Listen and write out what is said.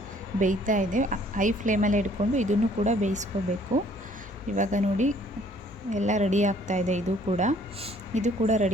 ಬೇಯ್ತಾ ಇದೆ. ಹೈ ಫ್ಲೇಮಲ್ಲೇ ಇಟ್ಕೊಂಡು ಇದನ್ನು ಕೂಡ ಬೇಯಿಸ್ಕೋಬೇಕು. ಇವಾಗ ನೋಡಿ, ಎಲ್ಲ ರೆಡಿ ಆಗ್ತಾ ಇದೆ. ಇದು ಕೂಡ ರೆಡಿ.